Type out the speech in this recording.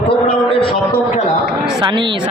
প্রথম রাউন্ডের সপ্তম খেলা। সানি।